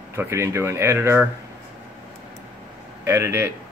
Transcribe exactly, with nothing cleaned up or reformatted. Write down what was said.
Took it into an editor, edited it.